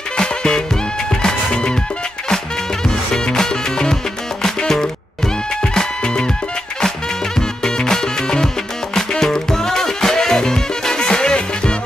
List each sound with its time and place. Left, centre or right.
0.2 s music: centre
2.9 s music: centre
7.3 s music: centre